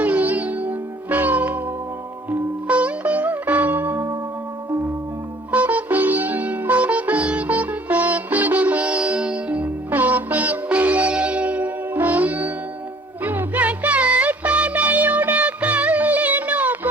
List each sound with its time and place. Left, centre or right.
0.0 s music: right
2.3 s sitar: right
5.5 s music: right